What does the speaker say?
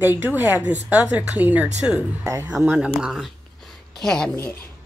They do have this other cleaner too. Okay, I'm under my cabinet.